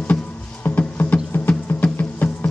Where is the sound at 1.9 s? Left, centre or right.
Left.